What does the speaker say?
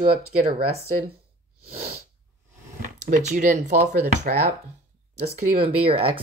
Up to get arrested, but you didn't fall for the trap. This could even be your ex.